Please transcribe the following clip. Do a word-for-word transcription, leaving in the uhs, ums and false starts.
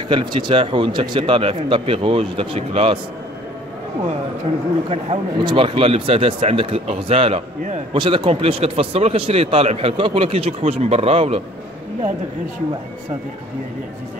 كان الافتتاح وانت كنتي طالع في ال tapis rouge، داكشي classe. وتنقولوا كنحاولوا. وتبارك الله اللبسه دازت عندك غزاله. واش هذا complet واش كتفصل ولا كتشري طالع بحال هكاك ولا كيجوك حوايج من برا ولا؟ لا، هذاك غير شي واحد صديق ديالي عزيز.